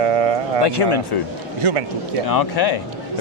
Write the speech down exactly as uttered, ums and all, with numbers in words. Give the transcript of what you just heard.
Like human food? Human food, yeah. Okay.